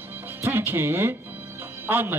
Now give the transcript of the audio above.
Türkiye'yi anlayın.